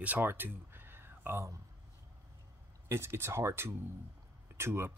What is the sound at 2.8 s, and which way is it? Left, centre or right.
Speech, right.